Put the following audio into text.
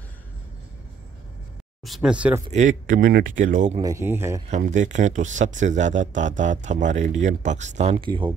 उसमें सिर्फ एक कम्युनिटी के लोग नहीं हैं। हम देखें तो सबसे ज़्यादा तादाद हमारे इंडियन पाकिस्तान की होगी।